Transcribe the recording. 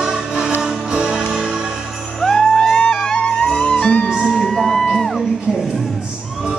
So you say you like candy canes.